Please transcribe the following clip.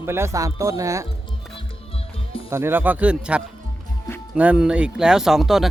ไปแล้ว3ต้นนะฮะ ตอนนี้เราก็ขึ้นฉัตร เงินอีกแล้ว2ต้นนะ